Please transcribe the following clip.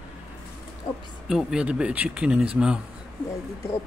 Oops. Oh, he had a bit of chicken in his mouth. Yeah,